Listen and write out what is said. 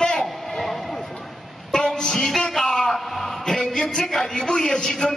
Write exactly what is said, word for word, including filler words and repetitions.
党当时咧共现任这届立委的时阵。